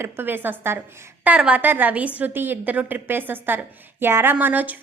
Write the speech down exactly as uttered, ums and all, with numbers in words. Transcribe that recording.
Trip వేసొస్తారు. తర్వాత రవి, శృతి ఇద్దరు trip వేసొస్తారు. యారా మనోజ్.